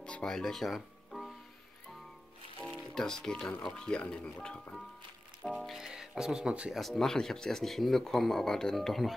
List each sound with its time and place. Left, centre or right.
0.0 s music: centre
2.8 s speech: centre
5.5 s speech: centre
5.8 s speech: centre
6.7 s speech: centre